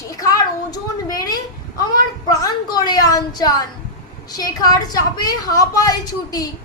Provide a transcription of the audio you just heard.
শেখার ওজন বেড়ে আমার প্রাণ করে আনচান, শেখার চাপে হাঁপায় ছুটি।